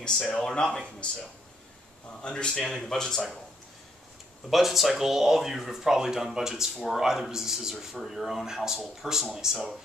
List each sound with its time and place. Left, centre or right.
0.4 s speech: centre
2.2 s speech: centre
2.5 s speech: centre
4.5 s speech: centre